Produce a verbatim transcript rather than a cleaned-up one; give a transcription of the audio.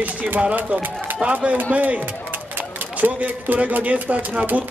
Maraton. Paweł Mej, człowiek, którego nie stać na but.